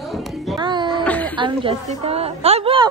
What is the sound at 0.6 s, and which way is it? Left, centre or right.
Music, centre.